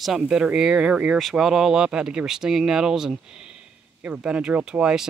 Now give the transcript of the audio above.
Something bit her ear. Her ear swelled all up. I had to give her stinging nettles and give her Benadryl twice.